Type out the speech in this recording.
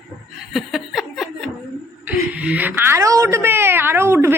আরো উঠবে, আরো উঠবে।